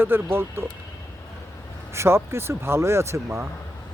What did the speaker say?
ওদের বলতো, সব কিছু ভালোই আছে মা।